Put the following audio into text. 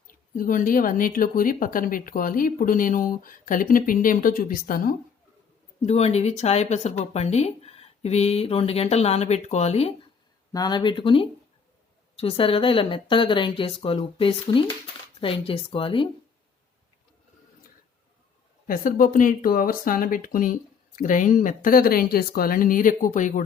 ఇదిగోండి, అవన్నిటిలో కూరి పక్కన పెట్టుకోవాలి. ఇప్పుడు నేను కలిపిన పిండి ఏమిటో చూపిస్తాను. ఇదిగోండి, ఇవి చాయ్ పెసరపప్పు అండి. ఇవి 2 గంటలు నానబెట్టుకోవాలి. నానబెట్టుకుని చూసారు కదా, ఇలా మెత్తగా గ్రైండ్ చేసుకోవాలి. ఉప్పు వేసుకుని గ్రైండ్ చేసుకోవాలి. పెసరపప్పుని 2 అవర్స్ నానబెట్టుకుని మెత్తగా గ్రైండ్ చేసుకోవాలండి. నీరు ఎక్కువ పోయకూడదు.